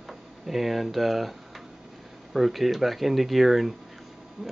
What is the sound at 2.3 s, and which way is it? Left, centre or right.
Speech, centre.